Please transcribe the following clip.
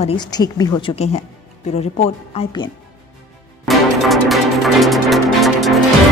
मरीज ठीक भी हो चुके हैं। Bureau report, IPN।